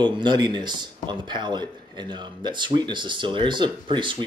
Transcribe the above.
Little nuttiness on the palate, and that sweetness is still there. It's a pretty sweet.